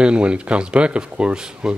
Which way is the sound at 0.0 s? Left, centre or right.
Right.